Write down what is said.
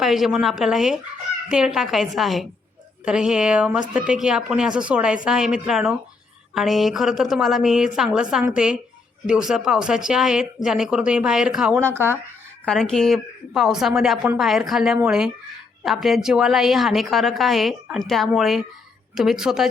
पाहिजे म्हणून आपल्याला हे तेल टाकायचं आहे. तर हे मस्तपैकी आपण हे असं सोडायचं आहे मित्रांनो. आणि खरं तर तुम्हाला मी चांगलं सांगते, दिवस पावसाचे आहेत, जेणेकरून तुम्ही बाहेर खाऊ नका, कारण की पावसामध्ये आपण बाहेर खाल्ल्यामुळे आपल्या जीवालाही हानिकारक आहे आणि त्यामुळे तुम्ही स्वतः.